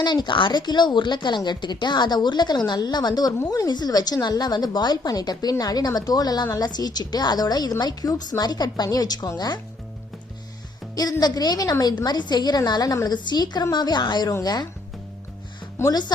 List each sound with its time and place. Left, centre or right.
0.0 s a woman's voice: left
8.7 s a woman's voice: left
10.9 s a woman's voice: left
12.0 s a woman's voice: left
13.1 s speech: left
14.4 s a woman's voice: left
15.9 s speech: left